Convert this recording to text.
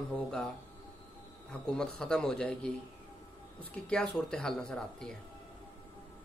होगा, हुकूमत ख़त्म हो जाएगी, उसकी क्या सूरत हाल नज़र आती है?